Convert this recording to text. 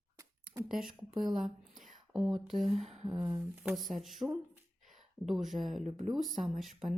Теж купила. От, посаджу. Дуже люблю саме шпинат.